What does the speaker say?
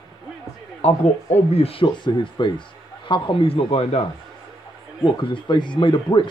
I've got obvious shots to his face. How come he's not going down? What, because his face is made of bricks?